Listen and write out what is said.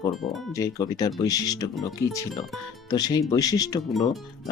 করব যে এই কবিতার বৈশিষ্ট্যগুলো কী ছিল। তো সেই বৈশিষ্ট্যগুলো